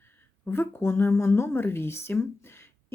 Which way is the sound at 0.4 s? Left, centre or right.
Left.